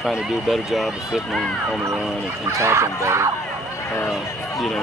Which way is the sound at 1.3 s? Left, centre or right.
Centre.